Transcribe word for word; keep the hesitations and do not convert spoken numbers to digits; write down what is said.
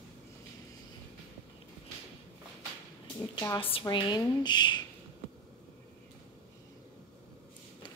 And gas range.